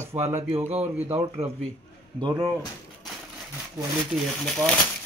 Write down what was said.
Rough वाला भी होगा और विदाउट रफ भी, दोनों क्वालिटी है अपने पास।